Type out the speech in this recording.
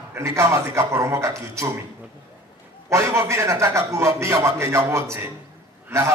Ni kama zikaporomoka kiuchumi. Kwa hivyo vile nataka kuwaambia Wakenya wote na.